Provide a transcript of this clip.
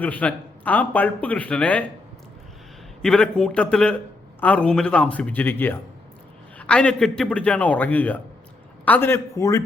കൃഷ്ണൻ. ആ പൾപ്പ് കൃഷ്ണനെ ഇവരെ കൂട്ടത്തിൽ ആ റൂമിൽ താമസിപ്പിച്ചിരിക്കുക. അതിനെ കെട്ടിപ്പിടിച്ചാണ് ഉറങ്ങുക. അതിനെ.